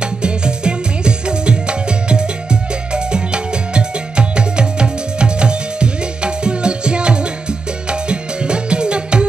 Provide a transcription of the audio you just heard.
SMS-an. Di Pulau Jawa, manehna.